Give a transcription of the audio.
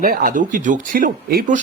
আদৌ কি যোগ ছিল? এই প্রশ্ন।